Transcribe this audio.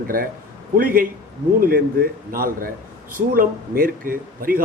குளிகை 3லேருந்து 4:30, சூலம் மேற்கு. பரிகாரம்.